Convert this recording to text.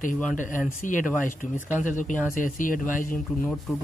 He wanted and she advised him. इसका answer देखो यहाँ से, she advised him to not to.